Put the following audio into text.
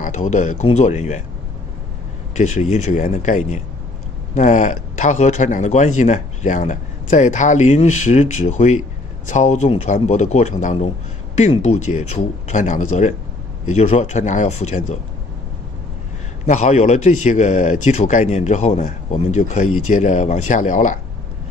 码头的工作人员。这是引水员的概念。那他和船长的关系呢是这样的，在他临时指挥操纵船舶的过程当中，并不解除船长的责任，也就是说，船长要负全责。那好，有了这些个基础概念之后呢，我们就可以接着往下聊了。